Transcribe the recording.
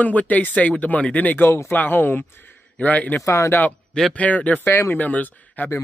What they say with the money. Then they go and fly home, right? And then find out their family members have been